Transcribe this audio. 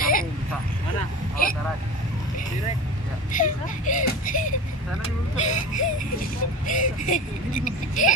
Bisa. Mana? Kalau teras. Direct. Ya. Bisa. Sana juga bisa.